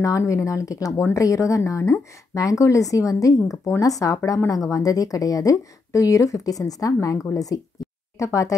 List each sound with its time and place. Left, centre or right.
0.0 s speech: left